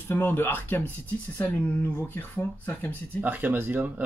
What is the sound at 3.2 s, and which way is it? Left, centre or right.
Speech, right.